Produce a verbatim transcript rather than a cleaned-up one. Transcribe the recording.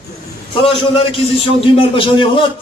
تراجعوا la réquisition du maire باش يغلط.